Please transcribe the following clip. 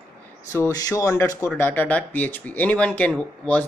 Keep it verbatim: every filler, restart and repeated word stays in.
So show underscore data dot P H P. Anyone can watch.